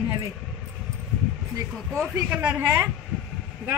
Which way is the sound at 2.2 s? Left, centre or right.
Centre.